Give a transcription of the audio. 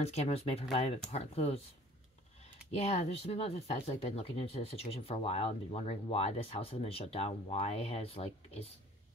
Cameras may provide important clues. Yeah, there's something about the feds, like, been looking into the situation for a while and been wondering why this house hasn't been shut down. Why has, like, is